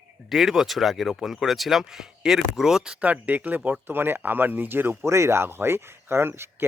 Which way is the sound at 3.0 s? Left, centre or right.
Right.